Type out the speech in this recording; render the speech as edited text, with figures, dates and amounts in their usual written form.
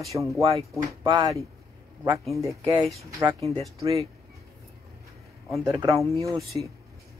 White, Cool Party, Rocking the Case, Rocking the Street, Underground Music.